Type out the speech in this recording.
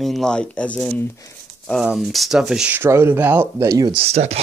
Mean like as in stuff is strode about that you would step